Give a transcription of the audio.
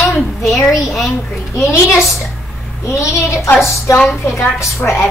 I'm very angry. You need a stone pickaxe for